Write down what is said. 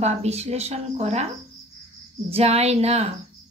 বা বিশ্লেষণ করা যায় না।